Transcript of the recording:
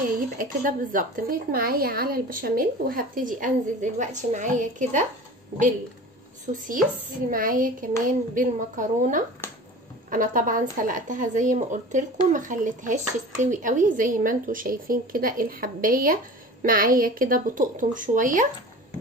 يبقى كده بالظبط. معايا على البشاميل، وهبتدي انزل دلوقتي معايا كده بالسوسيس، معايا كمان بالمكرونه. أنا طبعا سلقتها زي ما قلت لكم، ما خليتهاش تستوي قوي زي ما أنتم شايفين كده. الحبايه معايا كده بتقطم شوية.